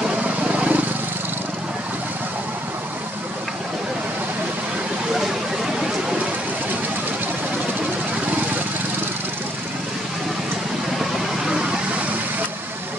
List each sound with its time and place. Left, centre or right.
0.5 s vehicle: right
11.0 s vehicle: centre